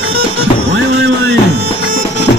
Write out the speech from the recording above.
Vay vay vay.